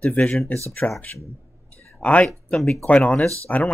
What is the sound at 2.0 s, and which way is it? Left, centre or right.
Speech, centre.